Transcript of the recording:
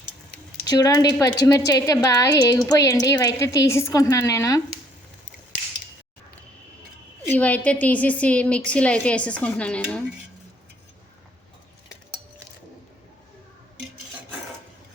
చూడండి, పచ్చిమిర్చి అయితే బాగా ఏగిపోయండి. ఇవైతే తీసేసుకుంటున్నాను నేను. ఇవైతే తీసేసి మిక్సీలో అయితే వేసేసుకుంటున్నాను నేను.